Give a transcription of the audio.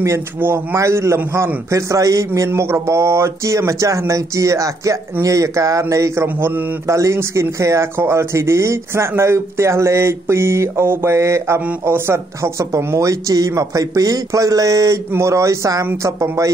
មានឈ្មោះម៉ៅលឹមហន ភេទស្រី មានមុខរបរជាម្ចាស់និងជាអគ្គនាយិកានៃក្រុមហ៊ុន Darling Skincare Co Ltd ស្នាក់នៅផ្ទះលេខ2 OB M O 66 G22 ផ្លូវលេខ138។